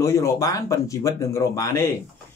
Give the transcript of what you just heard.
លុយរកបាន ប៉ុន្តែជីវិតនឹងរកបានទេ។